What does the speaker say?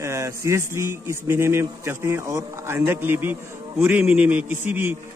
Seriously इस महीने में चलते हैं और आइंदा के लिए भी पूरे महीने में किसी भी।